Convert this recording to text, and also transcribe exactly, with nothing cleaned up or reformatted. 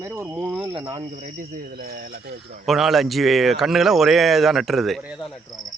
மாதிரி ஒரு மூணு இல்லை நான்கு வெரைட்டிஸ் இதில் எல்லாத்தையும் வச்சுருவாங்க. ஒரு நாலு அஞ்சு கண்ணுகளை ஒரே இதாக நட்டுறது. ஒரே தான் நட்டுருவாங்க.